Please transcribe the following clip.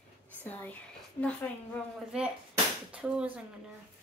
So nothing wrong with it. The tools, I'm gonna.